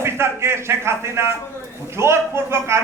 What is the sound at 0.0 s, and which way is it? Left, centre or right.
A man's voice, right.